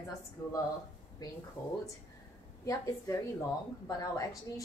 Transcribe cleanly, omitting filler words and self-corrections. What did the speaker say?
Schouler raincoat. Yep, it's very long, but I'll actually